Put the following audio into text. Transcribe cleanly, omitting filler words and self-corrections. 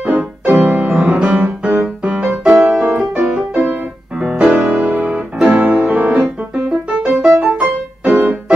(no speech)